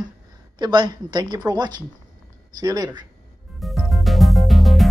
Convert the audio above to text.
Goodbye, and thank you for watching. See you later.